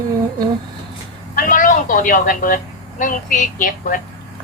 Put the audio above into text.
ม มันมาลงตัวเดียวกันเบิด147เบิด